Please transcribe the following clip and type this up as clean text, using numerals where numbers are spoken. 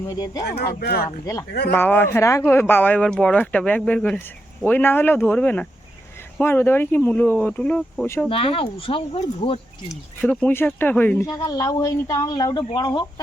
মেরে দে আর জল দিলাম। বাবা রাখ, ওই বাবা এবার বড় একটা ব্যাগ বের করেছে, ওই না হলেও ধরবে না। তোমার ওদের বাড়ি কি মূলো টুলো ওইসব? না না, ওসব উপর ভর্তি। শুধু পুঁই শাকটা হয়নি। শাক আর লাউ হয়নি, তা আমার লাউটা বড় হোক।